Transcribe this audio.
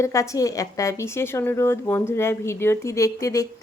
কাছে একটা বিশেষ অনুরোধ বন্ধুরা, ভিডিওটি দেখতে দেখতে।